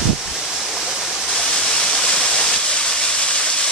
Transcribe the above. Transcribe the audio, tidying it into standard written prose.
(no speech)